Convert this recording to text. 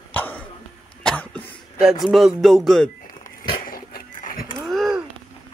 That smells no good.